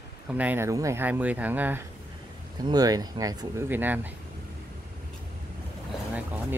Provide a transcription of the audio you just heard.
Hôm nay là đúng ngày 20 tháng 10 này, ngày Phụ nữ Việt Nam này. Hôm nay có.